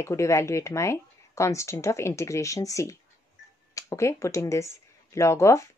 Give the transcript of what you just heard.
I could evaluate my constant of integration C. Okay, putting this log of